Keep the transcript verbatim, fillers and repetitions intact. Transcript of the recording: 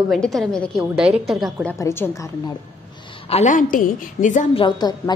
వెండితెర మీదకి ఓ డైరెక్టర్గా కూడా పరిచయం కానున్నాడు. అలాంటి నిజాం రౌతర్.